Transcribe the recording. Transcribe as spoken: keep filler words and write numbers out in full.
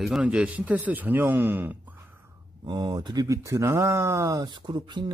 이거는 이제 신테스 전용 어, 드릴 bit나 스크루 핀.